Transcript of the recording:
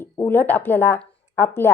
उलट आपल्याला आपल्या.